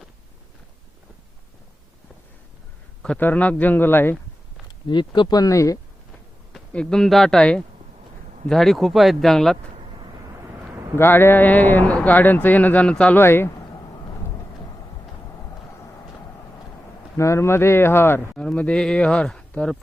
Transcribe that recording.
खतरनाक जंगल आहे, इतकं पण नाही आहे, एकदम दाट आहे. झाडी खूप आहेत जंगलात. गाड्यांचं येणं जाणं चालू आहे. नर्मदे हर, नर्मदे हर. तर.